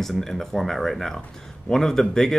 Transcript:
In the format right now. One of the biggest